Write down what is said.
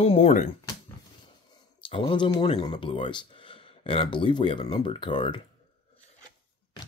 Mourning. Alonzo Mourning on the blue ice. And I believe we have a numbered card.